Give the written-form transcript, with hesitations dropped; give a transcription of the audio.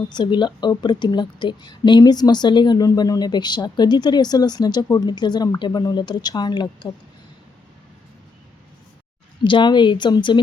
चवीला अप्रतिम लागते. नेहमीच मसाले घालून बनवण्यापेक्षा कधीतरी असं लसणाच्या फोडणीतल्या जर आमट्या बनवल्या तर छान लागतात. ज्यावेळी चमचमीत.